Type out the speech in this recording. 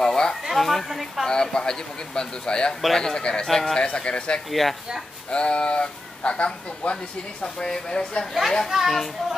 Bawa. Pak Haji mungkin bantu saya. Boleh. Pak Haji sakeresek, saya sakeresek. Iya. Kakang tungguan di sini sampai beres ya, Pak ya.